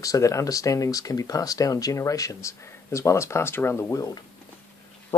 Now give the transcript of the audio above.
So that understandings can be passed down generations, as well as passed around the world.